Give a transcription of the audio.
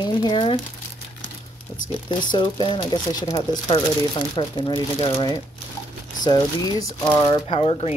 Here. Let's get this open. I guess I should have had this part ready if I'm prepped and ready to go, right? So these are PowerGreen.